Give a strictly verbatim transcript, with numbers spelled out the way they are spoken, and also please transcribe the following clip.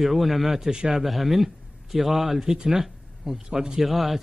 ما تشابه منه ابتغاء الفتنة وابتغاء.